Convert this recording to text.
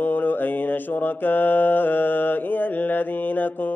أين شركائي الذين